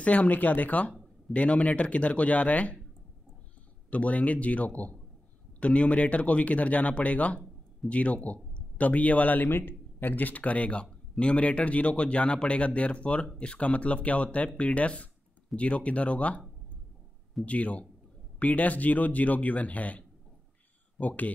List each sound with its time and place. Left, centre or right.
0.0 s speech: left
3.9 s speech: left
17.5 s speech: left